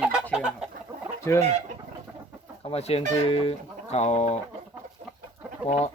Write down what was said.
เชิงครับ เชิง คำว่าเชิงคือเขา พอ